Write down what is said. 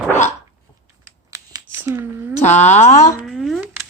자. 자.